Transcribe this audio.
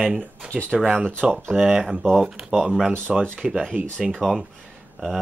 And just around the top there and bottom round the sides, keep that heatsink on.